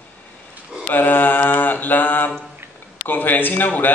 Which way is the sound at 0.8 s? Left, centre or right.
Left.